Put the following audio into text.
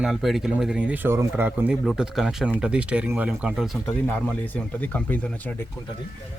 47 kilometre తిరిగింది. Showroom track ఉంది. Bluetooth connection ఉంటుంది. Steering volume controls ఉంటుంది. నార్మల్ ఏసీ ఉంటుంది. కంపెనీతో వచ్చిన డెక్ ఉంటుంది.